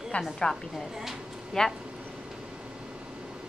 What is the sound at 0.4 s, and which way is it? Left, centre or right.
Speech, centre.